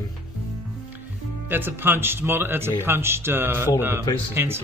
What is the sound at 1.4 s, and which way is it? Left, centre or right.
A man's voice, right.